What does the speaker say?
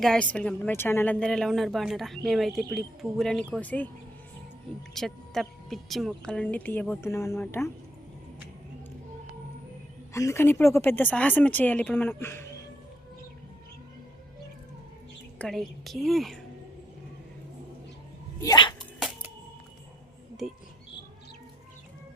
Guys, welcome to my channel. అందరూ ఎలా ఉన్నారు? బాగున్నారా? మేమైతే ఇప్పుడు ఈ పువ్వులన్నీ కోసి ఈ చెత్త పిచ్చి మొక్కలన్నీ తీయబోతున్నాం అనమాట. అందుకని ఇప్పుడు ఒక పెద్ద సాహసమే చేయాలి. ఇప్పుడు మనం ఇక్కడ ఎక్కి, యా, ఇది.